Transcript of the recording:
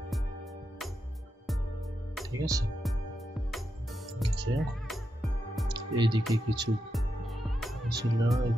ঠিক আছে। এইদিকে কিছু ছিল।